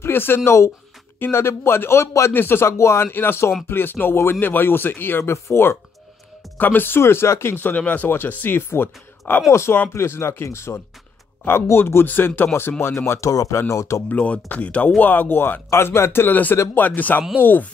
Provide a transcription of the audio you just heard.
Place now in the body, all badness just a go on in a some place now where we never used to hear before. Cause I swear say a Kingston, you may have to watch a Seafood. I must one place in a Kingston. A good, good St. Thomas man them a tear up and now to blood cleat. A war go on. As me I tell you, they say the badness a move.